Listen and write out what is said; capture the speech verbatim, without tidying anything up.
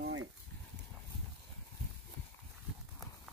อย